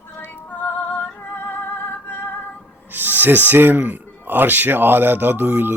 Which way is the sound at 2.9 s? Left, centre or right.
Right.